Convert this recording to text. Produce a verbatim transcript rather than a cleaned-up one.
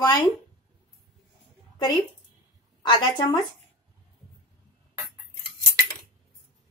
अजवाइन करीब आधा चम्मच,